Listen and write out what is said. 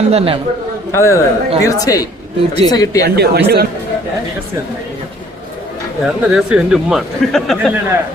തന്നെയാണ്. അതെ, തീർച്ചയായും. വിസ കിട്ടിയ രഹസ്യം എന്റെ ഉമ്മാണ്.